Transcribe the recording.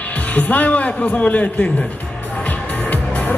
Знаємо, як розмовляють тигри.